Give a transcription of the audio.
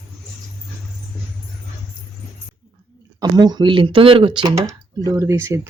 అమ్మో, వీళ్ళు ఇంత తొందరగా వచ్చిందా? డోర్ తీసేద్దాం.